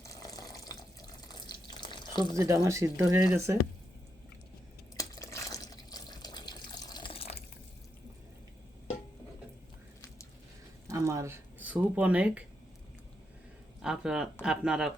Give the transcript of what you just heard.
সবজিটা আমার সিদ্ধ হয়ে গেছে। আমার স্যুপ অনেক, আপনারা।